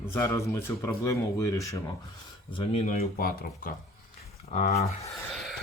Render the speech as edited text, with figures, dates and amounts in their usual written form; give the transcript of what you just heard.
Зараз ми цю проблему вирішимо заміною патрубка. А